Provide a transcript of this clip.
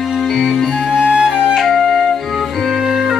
(no speech)